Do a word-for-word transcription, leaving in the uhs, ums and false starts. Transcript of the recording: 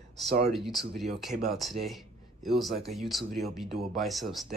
Sorry the YouTube video came out today. It was like a YouTube video of me doing biceps.